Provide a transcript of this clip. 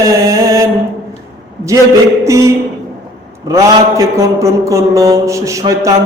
যে ব্যক্তি রাগকে কন্ট্রোল করলো সে শয়তান।